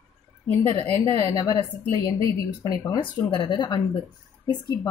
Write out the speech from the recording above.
எந்த நவரசத்தில் எந்த இது யூஸ் பண்ணியிருப்பாங்கன்னா ஸ்ருங்கர், அதாவது அன்பு. இஸ்கி.